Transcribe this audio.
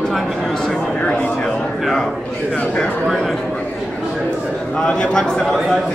Time to do a single. Very detailed. Yeah, very nice work. Do you have time to step outside?